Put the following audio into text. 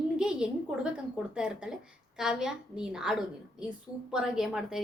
ನಿನಗೆ ಹೆಂಗೆ ಕೊಡ್ಬೇಕು ಹಂಗೆ ಕೊಡ್ತಾ ಇರ್ತಾಳೆ. ಕಾವ್ಯ, ನೀನು ಆಡು, ನೀನು ಸೂಪರಾಗಿ ಗೇಮ್ ಆಡ್ತಾ.